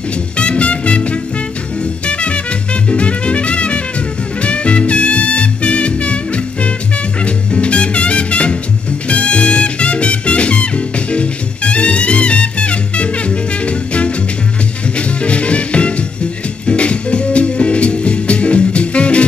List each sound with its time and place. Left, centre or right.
0.4 s music: left